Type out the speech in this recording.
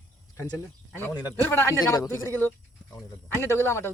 খানছেন না? খাওনি লাগবে। ধুর বেটা, আইনে আমার 2 কোটি গেল। খাওনি লাগবে। আইনে তো গেল, আমারটা।